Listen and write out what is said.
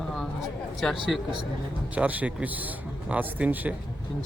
421. 421. आज 300.